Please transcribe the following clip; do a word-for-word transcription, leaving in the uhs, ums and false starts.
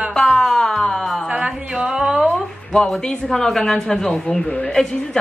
巴。撒拉嘿哟！哇，我第一次看到刚刚穿这种风格，哎，其实讲。